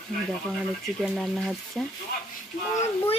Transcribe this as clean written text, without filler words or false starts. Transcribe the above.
দেখো আমাদের চিকেন রান্না হচ্ছে।